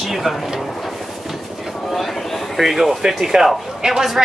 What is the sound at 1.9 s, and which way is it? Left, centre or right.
Vehicle, centre.